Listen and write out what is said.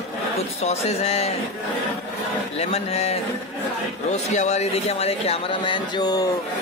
कुछ सॉसेज हैं, लेमन है, रोज़ फ्लावर। ये देखिए हमारे कैमरामैन जो।